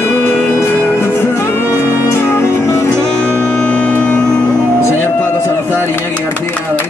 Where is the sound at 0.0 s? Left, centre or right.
Left.